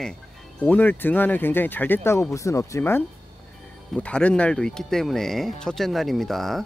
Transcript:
오늘 등하는 굉장히 잘 됐다고 볼 수는 없지만 뭐 다른 날도 있기 때문에 첫째 날입니다.